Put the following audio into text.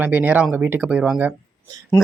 கிளம்பி நேராக அவங்க வீட்டுக்கு போயிடுவாங்க. இங்கே.